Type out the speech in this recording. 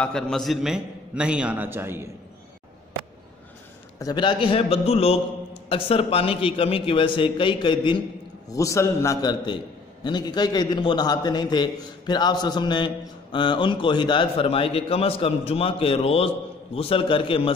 आकर मस्जिद में नहीं आना चाहिए। अच्छा, फिर आगे है, बद्दू लोग अक्सर पानी की कमी की वजह से कई कई दिन गुस्ल ना करते, यानी कि कई कई दिन वो नहाते नहीं थे। फिर आप सल्लल्लाहु ने उनको हिदायत फरमाई कि कम अज़ कम जुमा के रोज़ गुस्ल करके।